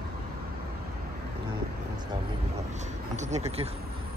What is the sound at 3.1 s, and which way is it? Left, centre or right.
Speech, right.